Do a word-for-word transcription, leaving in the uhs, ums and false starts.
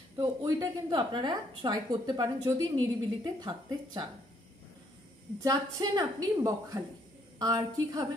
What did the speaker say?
তো ওইটা কিন্তু আপনারা ট্রাই করতে পারেন যদি নিরিবিলিতে থাকতে চান। যাচ্ছেন আপনি বকখালি, আর কি খাবেন?